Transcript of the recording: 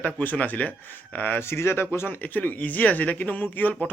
এটা কুৱেশ্যন আছিলে, চিৰিজৰ এটা question actually easy আছিলে, কিন্তু মোৰ কি হ'ল, প্ৰথম।